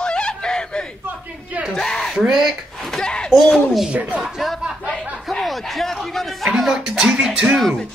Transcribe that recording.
The frick? Dad! Oh! Come on, Jeff. Come on, Jeff. You got to And he knocked the TV too.